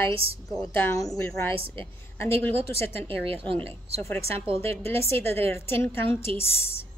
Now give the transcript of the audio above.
Rise, go down, will rise, and they will go to certain areas only. So for example, let's say that there are 10 counties.